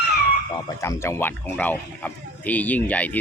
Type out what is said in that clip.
ก็ประจำจังหวัดของเรานะครับ ที่ยิ่งใหญ่ที่